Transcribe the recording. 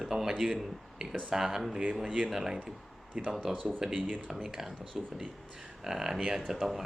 จะต้องมายื่นเอกสารหรือมายื่นอะไรที่ต้องต่อสู้คดียื่นคำให้การต่อสู้คดี อันนี้จะต้องมา